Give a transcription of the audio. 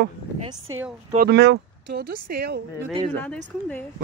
É seu. Todo meu? Todo seu. Beleza. Não tenho nada a esconder.